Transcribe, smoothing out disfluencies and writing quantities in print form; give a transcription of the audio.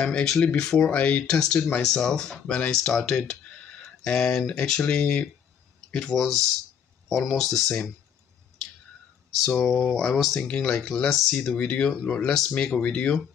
Actually before I tested myself when I started, and actually it was almost the same. So I was thinking like, let's see the video, let's make a video.